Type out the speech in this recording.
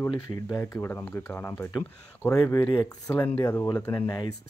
അടിപൊളി ഫീഡ്ബാക്ക് ഇവിടെ നമുക്ക് കാണാൻ പറ്റും. കുറേ പേര് എക്സലൻറ്റ്, അതുപോലെ തന്നെ നൈസ്.